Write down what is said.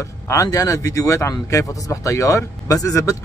عندي أنا الفيديوهات عن كيف تصبح طيار، بس إذا بدكم.